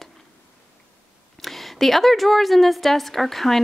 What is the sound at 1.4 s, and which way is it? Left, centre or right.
A woman's voice, centre.